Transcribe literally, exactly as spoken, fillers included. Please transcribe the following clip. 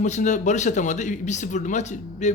Maçında Barış atamadı. bir sıfırdı maç. Ve